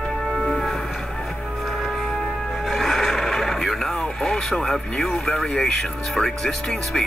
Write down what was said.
You now also have new variations for existing species.